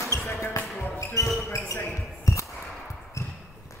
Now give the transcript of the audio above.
Seconds, court 2, 20 seconds.